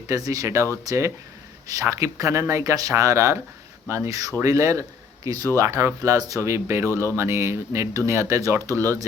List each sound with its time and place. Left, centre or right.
0.1 s a man's voice: right
6.9 s speech: left
7.2 s speech: right